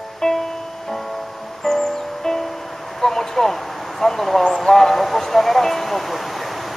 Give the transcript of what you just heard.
ここはもちろん3度の和音は残しながら次の音を弾いて。